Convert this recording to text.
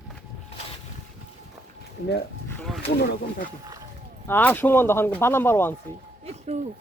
এটা কোনো রকম থাকে। আর সুমন তখন বাদাম পারবো আনছি। একটু।